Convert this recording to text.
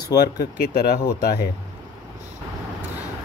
Work की तरह होता है।